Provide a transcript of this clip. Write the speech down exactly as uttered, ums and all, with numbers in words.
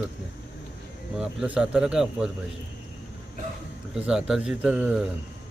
होत नाही, मग आपलं सातारा का अपवाद पाहिजे? म्हटलं सातारची तर.